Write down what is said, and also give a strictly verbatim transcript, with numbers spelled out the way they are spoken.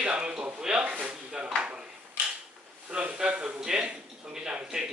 남을 거고요. 여기 이가 남을 거네요. 그러니까 결국에 전기장의 세기.